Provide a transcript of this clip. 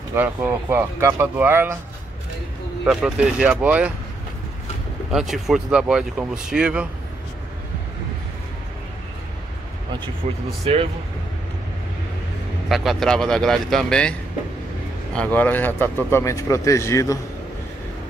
Agora colocou a capa do Arla para proteger a boia, antifurto da boia de combustível, antifurto do servo, tá com a trava da grade também. Agora já está totalmente protegido.